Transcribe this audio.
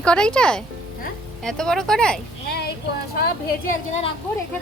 কড়াইটায়? হ্যাঁ। এত বড় কড়াই? হ্যাঁ, এই সব ভেজে এক জায়গায় রাখবো, রেখে।